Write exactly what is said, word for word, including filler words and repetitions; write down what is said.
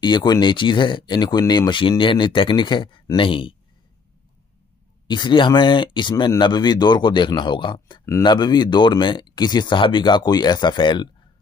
ये कोई नई चीज़ है, यानी कोई नई मशीन है, नई टेक्निक है? नहीं। इसलिए हमें इसमें नबवी दौर को देखना होगा। नबवी दौर में किसी सहाबी का कोई ऐसा फ़ैल।